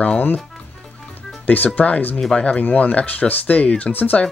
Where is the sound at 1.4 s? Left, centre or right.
Left.